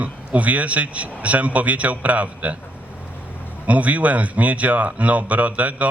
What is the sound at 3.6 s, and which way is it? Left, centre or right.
A man's voice, right.